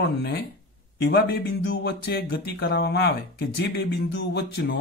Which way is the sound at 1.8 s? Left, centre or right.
Left.